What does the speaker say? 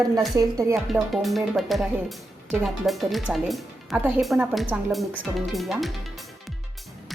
नसेल तरी आपलं होममेड बटर आहे जे घातलं तरी चालेल. आता हे पण आपण चांगलं मिक्स करून घेऊया.